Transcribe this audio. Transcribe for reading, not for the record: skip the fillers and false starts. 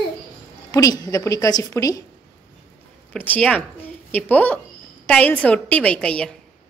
புடி, இதை புடி, கர்ச்சீஃப் புடி. பிடிச்சியா? இப்போது டைல்ஸ் ஒட்டி வை கையை.